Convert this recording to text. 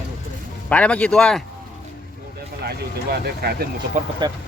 ปลาได้มากี่ตัว ได้มาหลายอยู่แต่ว่าได้ขายแต่หมูสะพดกระแป๊บ